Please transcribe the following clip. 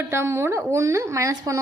டேர்மோட ஒன்று மைனஸ் பண்ணோம்.